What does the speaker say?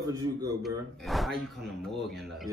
For JUCO, bro. How you come to Morgan though?